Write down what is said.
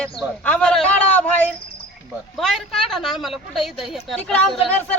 आम्हाला काढा बाहेर. बाहेर काढा ना आम्हाला, कुठं इथं हे करता? तिकडे आमचं घर सर.